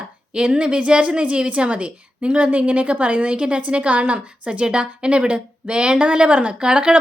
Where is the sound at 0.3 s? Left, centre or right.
Right.